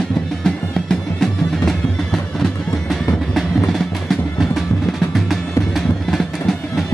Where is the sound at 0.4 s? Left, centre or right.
Centre.